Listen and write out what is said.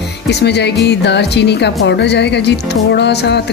इसमें जाएगी दालचीनी का पाउडर जाएगा जी थोड़ा सा।